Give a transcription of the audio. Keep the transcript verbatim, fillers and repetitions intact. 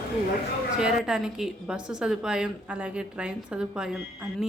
చేరటానికి bus సదుపాయం, అలాగే train సదుపాయం అన్నీ.